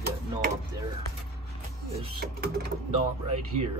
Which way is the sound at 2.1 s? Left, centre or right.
Right.